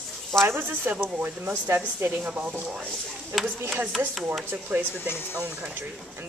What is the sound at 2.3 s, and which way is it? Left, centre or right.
Speech, right.